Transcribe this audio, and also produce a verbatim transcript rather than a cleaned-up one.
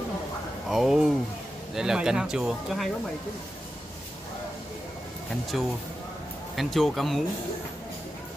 Ồ, đây là canh chua. Cho hai gói mì chứ. Canh chua. Canh chua cá mú.